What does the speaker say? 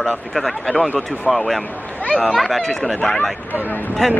Because I don't want to go too far away. My battery's gonna die like in 10